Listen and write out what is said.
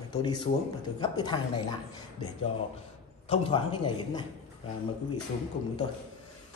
Tôi đi xuống và tôi gấp cái thang này lại để cho thông thoáng cái nhà yến này. Và mời quý vị xuống cùng với tôi.